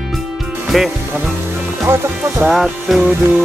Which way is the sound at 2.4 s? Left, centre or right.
Centre.